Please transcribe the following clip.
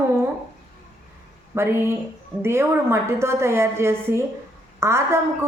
మరి దేవుడు మట్టితో తయారు చేసి ఆదాముకు.